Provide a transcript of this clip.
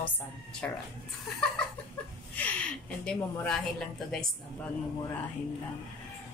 Charot. Hindi, mumurahin lang to guys na bag. Mumurahin lang.